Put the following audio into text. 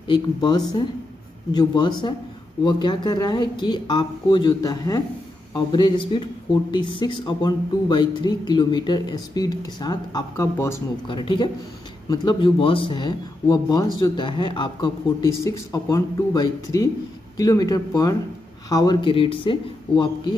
एक बस है, जो बस है वह क्या कर रहा है कि आपको जो होता है average speed 46/2/3 kilometre speed के साथ आपका बस मूव कर रहा है, ठीक है। मतलब जो बस है वह बस जो होता है आपका 46/2/3 kilometre per hour के रेट से वो आपकी।